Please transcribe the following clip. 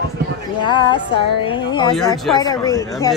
Yeah, sorry. He has quite a reach.